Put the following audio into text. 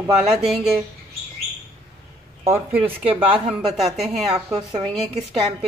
उबाला देंगे और फिर उसके बाद हम बताते हैं आपको सेवइयाँ किस टाइम पे।